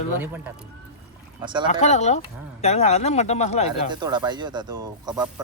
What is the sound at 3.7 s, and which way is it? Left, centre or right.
Speech, centre.